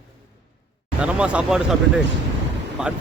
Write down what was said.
தரமாக சாப்பாடு சாப்பிட்டுட்டு.